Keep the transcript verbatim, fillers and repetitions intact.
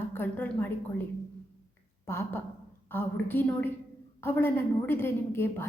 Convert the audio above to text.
Control ಮಾಡಿಕೊಳ್ಳಿ. ಪಾಪ ಆ ಹುಡುಗಿ ನೋಡಿ, ಅವಳನ್ನು ನೋಡಿದರೆ ನಿಮಗೆ.